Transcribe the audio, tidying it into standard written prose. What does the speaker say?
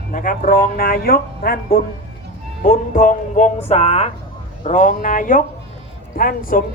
นะครับ รองนายกท่านบุญธงวงศา รองนายก ท่านสม